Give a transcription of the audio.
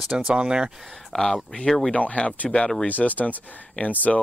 On there. Here we don't have too bad a resistance, and so